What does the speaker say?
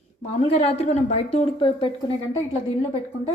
మామూలుగా రాత్రి మనం బయట ఉడికి పెట్టుకునే కంటే ఇట్లా దీనిలో పెట్టుకుంటే.